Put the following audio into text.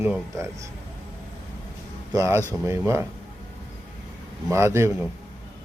અવતાર છે. તો આ સમયમાં મહાદેવનો.